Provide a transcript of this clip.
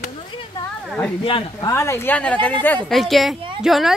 Yo no dije nada. A Liliana. Ah, la Liliana la que dice eso. ¿El qué? Yo no.